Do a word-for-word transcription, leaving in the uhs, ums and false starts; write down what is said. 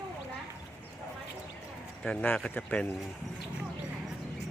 ด้านหน้าก็จะเป็น